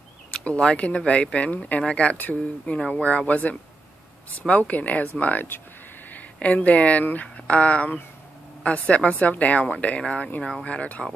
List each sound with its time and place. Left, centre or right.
0.3 s speech: centre